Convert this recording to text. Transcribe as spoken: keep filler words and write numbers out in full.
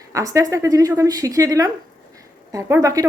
আস্তে আস্তে একটা জিনিস ওকে আমি শিখিয়ে দিলাম, তারপর বাকিটা।